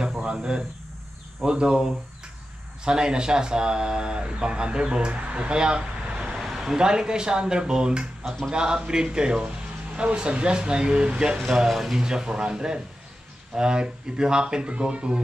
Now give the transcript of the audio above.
400. Although, sanay na siya sa ibang underbone. O kaya, kung galing kayo sa underbone at mag-upgrade kayo, I would suggest na you get the Ninja 400. If you happen to go to